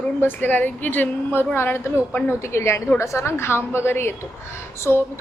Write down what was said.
करून बसले, कारण की जिमवरून आल्यानंतर मी ओपन नव्हती केली आणि थोडासा ना घाम वगैरे येतो. सो मी.